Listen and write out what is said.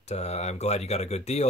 I'm glad you got a good deal.